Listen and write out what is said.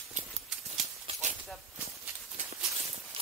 What's up?